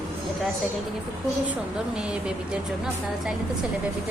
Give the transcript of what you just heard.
এই ট্রাইসাইকেলটি কিন্তু খুবই সুন্দর মেয়ে বেবিদের জন্য। আপনারা চাইলে তো ছেলে বেবিদের।